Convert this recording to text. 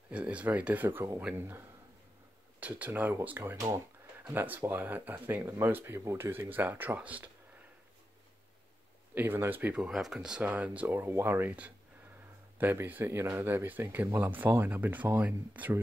It's very difficult when to know what's going on. And that's why I think that most people do things out of trust. Even those people who have concerns or are worried, they'll be thinking, well, I'm fine. I've been fine through.